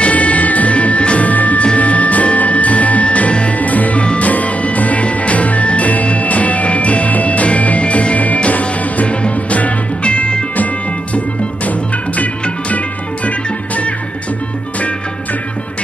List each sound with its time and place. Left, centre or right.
0.0 s music: left
4.0 s music: left
4.3 s music: left
12.2 s music: left